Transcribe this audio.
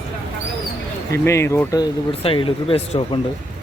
ഈ main road ഇത് ഇവിടെ സൈഡിലൊരു ബസ് സ്റ്റോപ്പ് ഉണ്ട്.